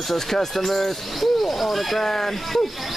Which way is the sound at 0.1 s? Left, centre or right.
Centre.